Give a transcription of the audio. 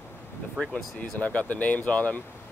The frequencies, and I've got the names on them.